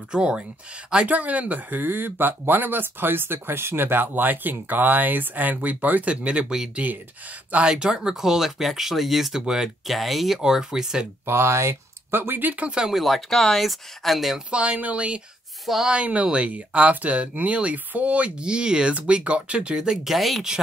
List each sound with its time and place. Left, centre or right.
0.1 s speech: centre; by 6.1 s right
6.2 s speech: right
7.6 s speech: centre
11.2 s speech: right
12.5 s speech: right
12.8 s speech: centre
14.5 s speech: right
15.6 s speech: centre
15.9 s speech: right
18.4 s speech: centre